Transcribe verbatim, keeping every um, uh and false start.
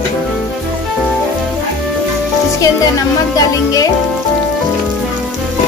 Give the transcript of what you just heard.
इसके अंदर नमक डालेंगे।